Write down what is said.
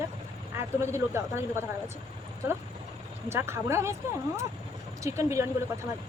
আর তোমরা যদি লোভ দাও তাহলে কিন্তু কথা খারাপ আছে। চলো, যা খাবো না আমি আজকে, চিকেন বিরিয়ানি বলে কথা ভাই।